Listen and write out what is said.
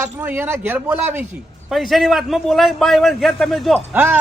વાતમાં એના ઘેર બોલાવી છે. પૈસાની વાતમાં બોલાય બાય વન ઘેર તમે જો. હા.